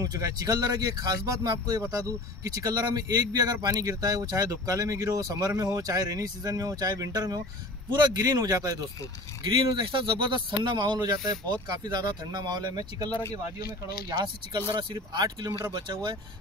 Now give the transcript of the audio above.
हो चुका है। चिखलदरा की एक खास बात मैं आपको ये बता दूं कि चिखलदरा में एक भी अगर पानी गिरता है, वो चाहे धुपकाले में गिरो, समर में हो, चाहे रेनी सीजन में हो, चाहे विंटर में हो, पूरा ग्रीन हो जाता है दोस्तों। ग्रीन हो, ऐसा ज़बरदस्त ठंडा माहौल हो जाता है, बहुत काफ़ी ज़्यादा ठंडा माहौल है। मैं चिखलदरा की वादियों में खड़ा हूँ। यहाँ से चिखलदरा सिर्फ 8 किलोमीटर बचा हुआ है।